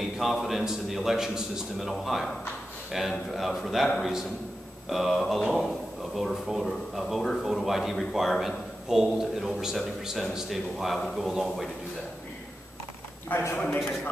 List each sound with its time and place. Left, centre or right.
0.2 s a man's voice: centre
13.3 s a woman's voice: left